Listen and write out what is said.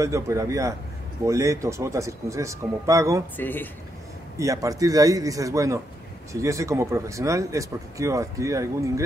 Pero había boletos u otras circunstancias como pago. Sí. Y a partir de ahí dices, bueno, si yo soy como profesional es porque quiero adquirir algún ingreso.